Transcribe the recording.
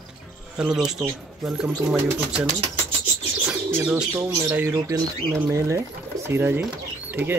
Hello दोस्तों, welcome to my YouTube channel. ये दोस्तों मेरा यूरोपियन में मेल है सीरा जी, ठीक है।